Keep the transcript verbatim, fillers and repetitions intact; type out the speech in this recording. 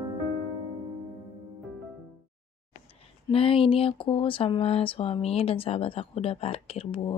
Nah, ini aku sama suami dan sahabat aku udah parkir, Bu.